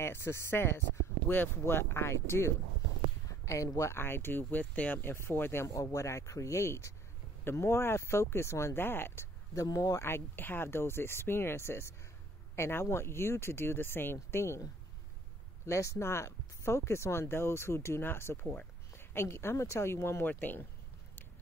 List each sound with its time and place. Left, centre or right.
0.0 s speech: left
3.3 s speech: left
3.9 s speech: left
5.0 s speech: left
5.7 s speech: left
9.5 s speech: left
9.9 s speech: left
15.6 s speech: left
18.4 s speech: centre
18.9 s speech: left